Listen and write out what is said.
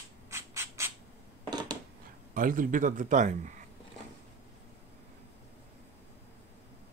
A little bit at a time.